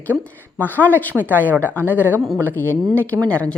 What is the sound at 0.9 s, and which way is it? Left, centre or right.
Speech, right.